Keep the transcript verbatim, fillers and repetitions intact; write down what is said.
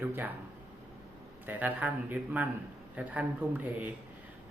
ทุกอย่าง แต่ถ้าท่านยึดมั่นและท่านทุ่มเท